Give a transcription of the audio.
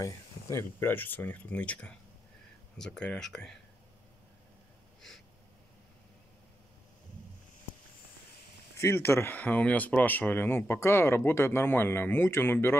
Ну и тут прячутся, у них тут нычка за коряшкой. Фильтр у меня спрашивали, ну пока работает нормально. Муть он убирает.